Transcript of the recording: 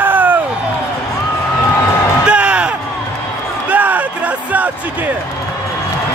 Да! Да, красавчики!